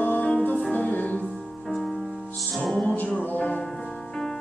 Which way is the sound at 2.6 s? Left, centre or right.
Centre.